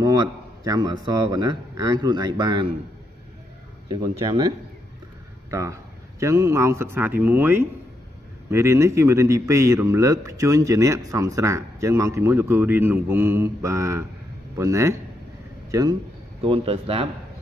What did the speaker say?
មាត់ចាំអក្សរកូនណាអានខ្លួនឯងបានអញ្ចឹងកូនចាំណាតោះអញ្ចឹងម៉ោងសិក្សាទី1មេរៀននេះគឺមេរៀនទី2រំលឹកព្យញ្ជនៈសំស្រៈអញ្ចឹងម៉ោងទី1លោកគ្រូរៀនរង្វង់បាទប៉ុណ្ណេះអញ្ចឹងកូនត្រូវស្ដាប់។